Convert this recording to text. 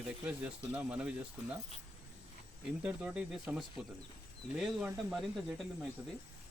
Request చేస్తున్నా, మనవి చేస్తున్నా, ఇంతటితోటి ఇది సమస్య పోతుంది. లేదు అంటే మరింత జటిలమవుతుంది.